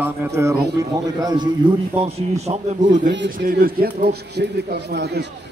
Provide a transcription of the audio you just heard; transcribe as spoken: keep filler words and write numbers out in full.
Met Robin van der Kruijsen, Juri Passie, Sam den Boer, Duncan Schevers, Jet Rox, Cedric Kasmakers.